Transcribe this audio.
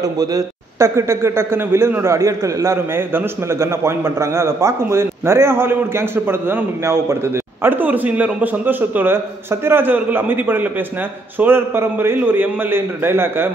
போது டக்கு டக்கு டக்குன்னு வில்லனோட அடியாட்கள் எல்லாருமே தனுஷ் மேல கன்னை பாயிண்ட் பண்றாங்க. அதை பார்க்கும்போது நிறைய ஹாலிவுட் கேங்ஸ்டர் படத்தை தான் நமக்கு ஞாபகப்படுத்துது. அடுத்த ஒரு சீன்ல ரொம்ப சந்தோஷத்தோட சத்யராஜ் அவர்கள் அமைதிப்படையில பேசின சோழர் பரம்பரையில் ஒரு எம்எல்ஏ என்ற டைலாக்கை